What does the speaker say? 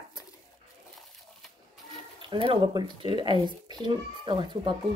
And then all we're going to do is paint the little bubbles.